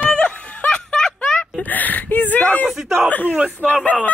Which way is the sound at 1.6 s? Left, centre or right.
Left.